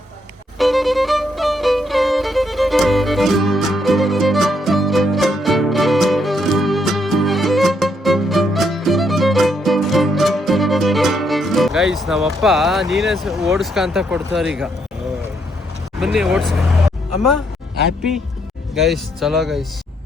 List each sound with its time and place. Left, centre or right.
0.6 s violin: centre
16.0 s speech: centre
18.7 s speech: centre